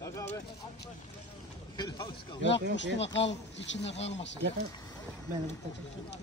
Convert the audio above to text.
Yok Mustafa kal, içinde kalmasın. Yakın. Ben.